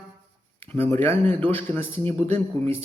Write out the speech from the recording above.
меморіальної дошки на стіні будинку в місті.